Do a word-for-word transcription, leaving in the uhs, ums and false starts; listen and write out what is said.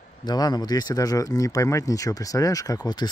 Да ладно, вот если даже не поймать ничего, представляешь, как вот из